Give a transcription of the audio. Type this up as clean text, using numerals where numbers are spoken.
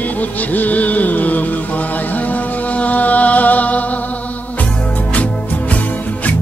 कुछ पाया।